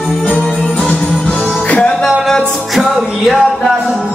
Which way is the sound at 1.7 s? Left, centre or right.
Left.